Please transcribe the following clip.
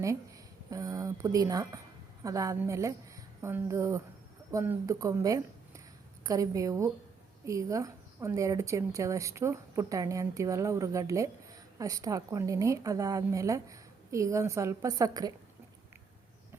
ಪುದೀನ, ಅದಾದಮೇಲೆ ಒಂದು ಒಂದು ಕೊಂಬೆ ಕರಿಬೇವು, ಈಗ ಒಂದೆರಡು ಚಮಚದಷ್ಟು ಪುಟಾಣಿ ಅಂತೀವಲ್ಲ ಹುರ್ಗಡ್ಲೆ, ಅಷ್ಟು ಹಾಕ್ಕೊಂಡಿನಿ. ಅದಾದಮೇಲೆ ಈಗ ಒಂದು ಸ್ವಲ್ಪ ಸಕ್ಕರೆ.